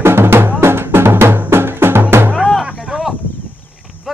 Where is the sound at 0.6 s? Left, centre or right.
Right.